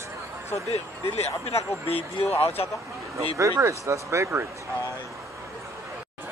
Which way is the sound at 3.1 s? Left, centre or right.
Right.